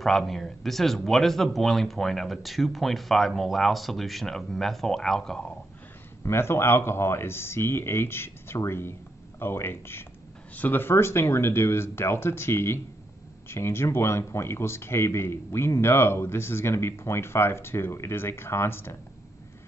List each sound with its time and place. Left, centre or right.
0.0 s speech: centre
6.2 s speech: left